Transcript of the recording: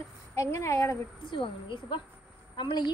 എങ്ങനെ അയാളെ വെട്ടിച്ചു പോകാൻ ഗൈസ്. അപ്പോൾ നമ്മൾ ഈ